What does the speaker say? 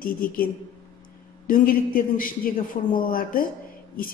Дейді екен. Дөңгелектердің ішіндегі формулаларды.